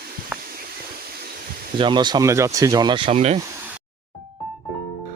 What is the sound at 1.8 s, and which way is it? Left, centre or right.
Speech, centre.